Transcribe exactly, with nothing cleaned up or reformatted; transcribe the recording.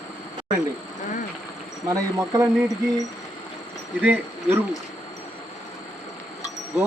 అండి, మన ఈ మొక్కలన్నిటికీ ఇదే ఎరువు. గో.